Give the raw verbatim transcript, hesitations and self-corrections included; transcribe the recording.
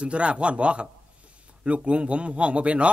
สุนทราภรณ์บ่ครับ ลูกกรุงผมฮ้องบ่เป็นหรอก